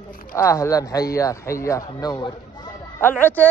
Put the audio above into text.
أهلا، حياك حياك، منور. العتيبي.